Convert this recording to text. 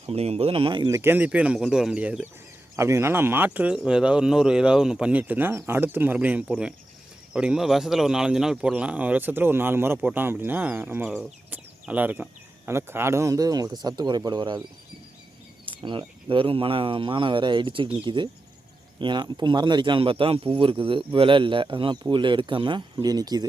அப்படிங்கும்போது நம்ம இந்த கேந்திப்பே நம்ம கொண்டு வர முடியாது. அப்படிங்கிறனால நான் மாற்று ஏதாவது இன்னொரு ஏதாவது ஒன்று பண்ணிட்டு தான் அடுத்து மறுபடியும் போடுவேன். அப்படிங்கும்போது வருஷத்தில் ஒரு 4-5 நாள் போடலாம். வருஷத்தில் ஒரு 4 முறை போட்டோம் அப்படின்னா நம்ம நல்லாயிருக்கும். அதனால் காடும் வந்து உங்களுக்கு சத்து குறைபாடு வராது. அதனால் இந்த வரும் மானம் வேறு இடிச்சுட்டு நிற்கிது. ஏன்னா பூ மருந்து அடிக்கலாம்னு பார்த்தா பூ இருக்குது, விலை இல்லை. அதனால் பூ இல்லை எடுக்காமல் அப்படியே நிற்கிது.